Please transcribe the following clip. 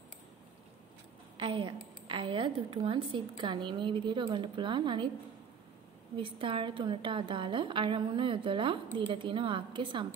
ඇය දුටුවන් සිත් ගනී. මේ විදිහට ඔයගොල්ලන්ට පුළුවන් අනිත් විස්තර තුනට අදාළ අරමුණ යොදලා දීලා තියෙන වාක්‍ය.